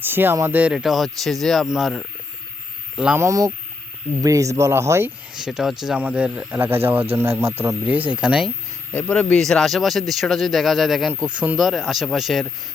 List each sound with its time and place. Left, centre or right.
0.0 s speech: right
0.7 s speech: centre
2.9 s speech: centre
3.2 s speech: right
5.3 s speech: centre
6.0 s speech: centre
6.6 s speech: right
7.9 s speech: right
8.9 s speech: centre
11.1 s speech: centre
11.6 s speech: centre